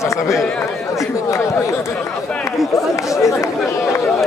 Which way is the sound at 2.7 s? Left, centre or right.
Left.